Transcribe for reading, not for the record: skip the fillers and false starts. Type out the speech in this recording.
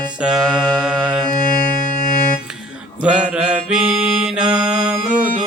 స. వరవీణా.